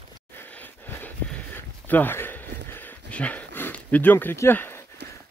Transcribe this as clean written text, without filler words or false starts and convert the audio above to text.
Так, идем к реке.